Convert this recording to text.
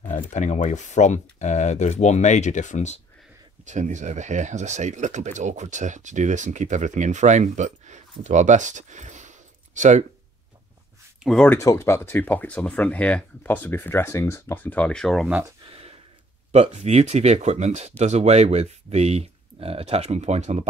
Depending on where you're from. There's one major difference. Turn these over here. As I say, a little bit awkward to do this and keep everything in frame, but we'll do our best. So we've already talked about the two pockets on the front here, possibly for dressings, not entirely sure on that. But the UTV equipment does away with the attachment point on the